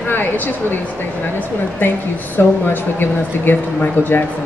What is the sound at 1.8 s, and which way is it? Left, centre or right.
Speech, left.